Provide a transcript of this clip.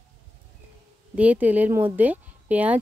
দিয়ে তেলের মধ্যে পেঁয়াজ।